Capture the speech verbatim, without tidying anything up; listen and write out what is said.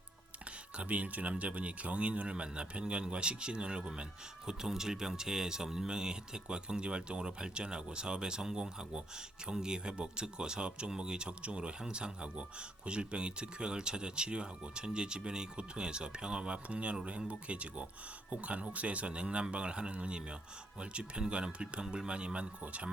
갑인일주 남자분이 경인운을 만나 편관과 식신운을 보면 고통, 질병, 재해에서 문명의 혜택과 경제활동으로 발전하고 사업에 성공하고 경기 회복, 특허, 사업 종목의 적중으로 향상하고 고질병의 특효약을 찾아 치료하고 천재지변의 고통에서 평화와 풍년으로 행복해지고 혹한 혹세에서 냉난방을 하는 운이며 월주 편관은 불평불만이 많고